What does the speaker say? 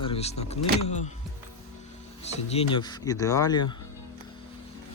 Сервісна книга. Сидіння в ідеалі.